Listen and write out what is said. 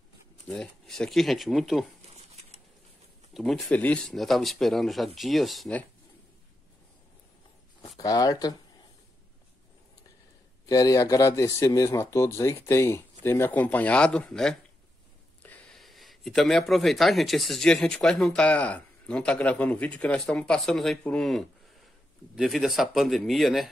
Né? Isso aqui, gente, muito... Tô muito feliz, né? Eu tava esperando já dias, né? A carta. Quero agradecer mesmo a todos aí que tem me acompanhado, né? E também aproveitar, gente, esses dias a gente quase não tá gravando vídeo, que nós estamos passando aí por um... Devido a essa pandemia, né?